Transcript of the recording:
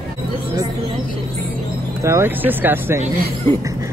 This is delicious. That looks disgusting.